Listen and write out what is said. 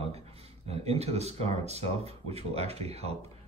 Into the scar itself, which will actually help.